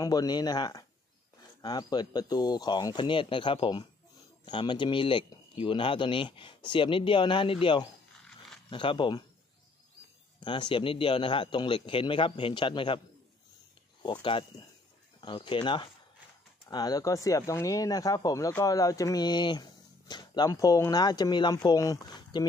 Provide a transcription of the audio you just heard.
ข้างบนนี้นะฮะ เปิดประตูของพะเนียดนะครับผม มันจะมีเหล็กอยู่นะฮะตัวนี้เสียบนิดเดียวนะฮะนิดเดียว นะครับผม เสียบนิดเดียวนะฮะตรงเหล็กเห็นไหมครับเห็นชัดไหมครับ โฟกัส โอเคเนาะ แล้วก็เสียบตรงนี้นะครับผมแล้วก็เราจะมี ลำโพงนะจะมีลำโพงจะมี